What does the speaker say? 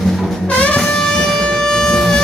(no speech)